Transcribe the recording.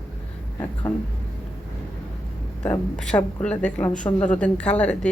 এখন তা সবগুলো দেখলাম সুন্দর, ওদিন খালারে দিয়ে।